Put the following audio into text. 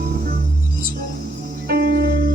(no speech)